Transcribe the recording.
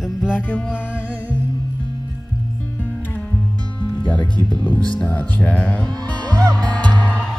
Than black and white. You gotta keep it loose now, child.